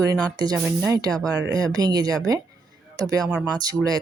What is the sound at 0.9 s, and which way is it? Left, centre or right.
Speech, centre.